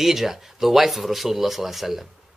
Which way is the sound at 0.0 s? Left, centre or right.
Centre.